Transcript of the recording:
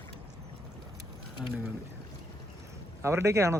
അടിപൊളി. അവരുടെയൊക്കെയാണോ?